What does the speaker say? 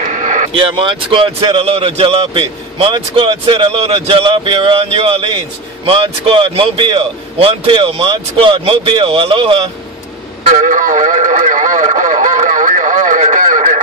Yeah, Mod Squad said hello to Jalopy. Mod Squad said hello to Jalopy around New Orleans. Mod Squad, Mobile. One pill. Mod Squad, Mobile. Aloha. Yeah, Mod Squad bumped down real hard that time.